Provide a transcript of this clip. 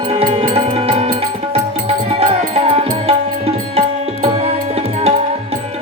सून डोक्यावरती. गुळाचा चहा.